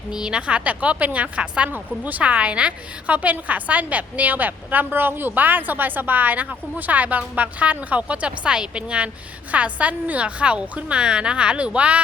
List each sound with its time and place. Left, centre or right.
0.1 s a woman's voice: centre